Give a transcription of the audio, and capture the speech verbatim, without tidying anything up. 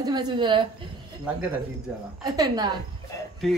लग गया था जीत जाना। ना। ठीक।